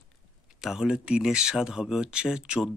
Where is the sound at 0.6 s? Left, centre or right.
Centre.